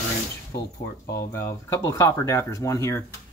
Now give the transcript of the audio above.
Inch full port ball valve. A couple of copper adapters, one here.